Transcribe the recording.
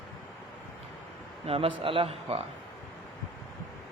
Nah, masalah wa.